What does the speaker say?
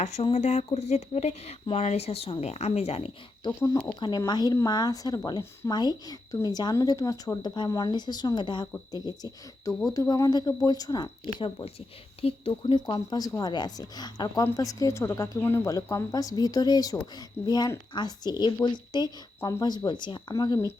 কার সঙ্গে দেখা করতে যেতে পারে? মনালিসার সঙ্গে, আমি জানি। তখন ওখানে মাহির মা আসার বলে, মাহি তুমি জানো যে তোমার ছোট্ট ভাই মনালিসার সঙ্গে দেখা করতে গেছে, তবুও তুমি আমাদেরকে বলছো না, এসব বলছে। ঠিক তখনই কম্পাস ঘরে আসে আর কম্পাসকে ছোটো কাকিমণি বলে, কম্পাস ভিতরে এসো, বিহান আসছে। এ বলতে কম্পাস বলছে, আমাকে।